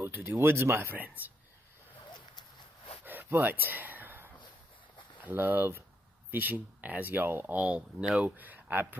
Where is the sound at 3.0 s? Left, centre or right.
Right.